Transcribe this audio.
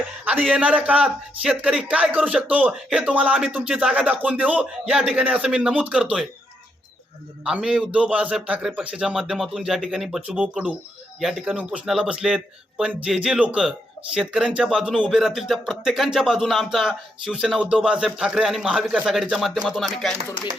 आणि येणाऱ्या काळात शेतकरी काय करू शकतो हे तुम्हाला आम्ही तुमची जागा दाखवून देऊ या ठिकाणी, असं मी नमूद करतोय. आम्ही उद्धव बाळासाहेब ठाकरे पक्षाच्या माध्यमातून ज्या ठिकाणी बच्चूभाऊ कडू या ठिकाणी उपोषणाला बसलेत, पण जे जे लोक शेतकऱ्यांच्या बाजूने उभे राहतील त्या प्रत्येकांच्या बाजूने आमचा शिवसेना उद्धव बाळासाहेब ठाकरे आणि महाविकास आघाडीच्या माध्यमातून आम्ही कायमस्वरूपी.